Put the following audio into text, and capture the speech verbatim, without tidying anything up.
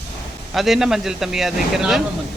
அது என்ன மஞ்சள் தம்பி அது வைக்கிறது?